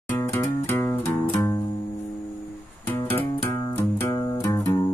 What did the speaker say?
(no speech)